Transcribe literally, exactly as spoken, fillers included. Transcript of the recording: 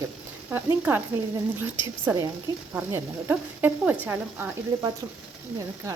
നിങ്ങൾക്ക് ആർക്കെങ്കിലും ഇതിന് എന്തെങ്കിലും ടിപ്സ് അറിയാമെങ്കിൽ പറഞ്ഞു തരണം കേട്ടോ. എപ്പോൾ വെച്ചാലും ആ ഇഡ്ഡലി പാത്രം.